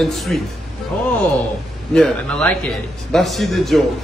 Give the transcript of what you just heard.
And sweet. Oh. Yeah. I like it. Nasi de Joe.